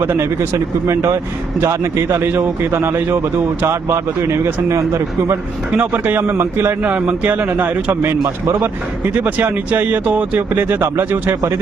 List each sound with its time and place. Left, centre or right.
0.0 s speech: right
0.3 s speech: right
5.7 s speech: right
6.8 s speech: centre